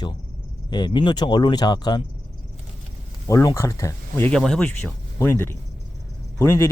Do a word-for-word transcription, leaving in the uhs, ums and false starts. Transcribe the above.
예, 민노총 언론이 장악한 언론 카르텔. 한번 얘기 한번 해보십시오. 본인들이. 본인들이.